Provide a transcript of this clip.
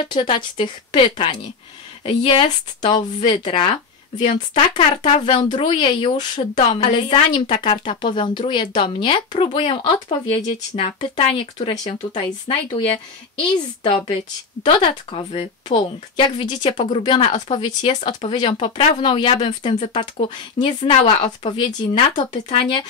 Czytać tych pytań. Jest to wydra, więc ta karta wędruje już do mnie. Ale zanim ta karta powędruje do mnie, próbuję odpowiedzieć na pytanie, które się tutaj znajduje i zdobyć dodatkowy punkt. Jak widzicie, pogrubiona odpowiedź jest odpowiedzią poprawną. Ja bym w tym wypadku nie znała odpowiedzi na to pytanie.